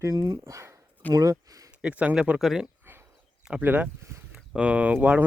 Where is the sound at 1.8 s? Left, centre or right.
Right.